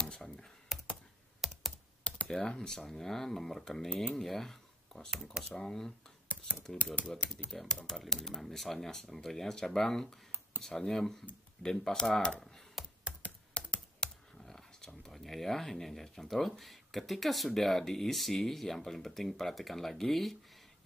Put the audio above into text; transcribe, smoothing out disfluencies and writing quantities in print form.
Misalnya. Ya, misalnya nomor rekening ya 00 122334455 misalnya, contohnya cabang misalnya Denpasar. Nah, contohnya ya, ini aja contoh. Ketika sudah diisi, yang paling penting perhatikan lagi.